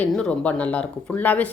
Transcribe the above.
இன்னும் ரொம்ப நல்லாயிருக்கும். ஃபுல்லாகவே.